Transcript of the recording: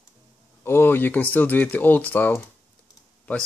Or you can still do it the old style by